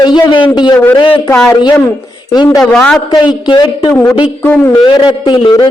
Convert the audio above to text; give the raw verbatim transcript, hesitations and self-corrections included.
செய்ய வேண்டிய ஒரே காரியம், இந்த வாக்கை கேட்டு முடிக்கும் நேரத்தில்.